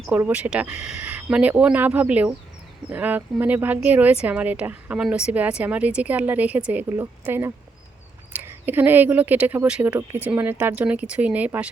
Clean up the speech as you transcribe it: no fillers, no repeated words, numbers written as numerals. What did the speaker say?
করব সেটা মানে ও না ভাবলেও মানে ভাগ্যে রয়েছে আমার, এটা আমার নসিবে আছে, আমার রিজিকে আল্লাহ রেখেছে এগুলো, তাই না? এখানে এগুলো কেটে খাবো সেগুলো কিছু মানে তার জন্য কিছুই নেই। পাশে।